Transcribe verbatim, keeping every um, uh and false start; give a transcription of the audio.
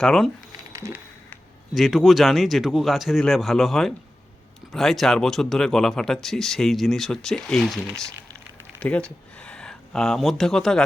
কারণ যেটুকু জানি, যেটুকু গাছে দিলে ভালো হয়, প্রায় চার বছর ধরে গলা ফাটাচ্ছি, সেই জিনিস হচ্ছে এই জিনিস, ঠিক আছে। মোদ্দা কথা।